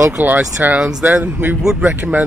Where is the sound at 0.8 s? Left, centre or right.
Centre.